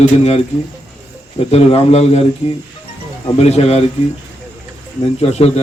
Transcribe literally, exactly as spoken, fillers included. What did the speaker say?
గారికి, పెద్దలు రామ్లాల్ గారికి, అంబరీష గారికి, మెంచు అశోక్.